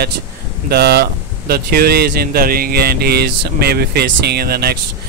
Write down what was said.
The Theory is in the ring and he is maybe facing in the next.